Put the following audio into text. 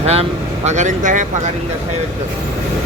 Hem pagaring ta he, pagaring ta sai.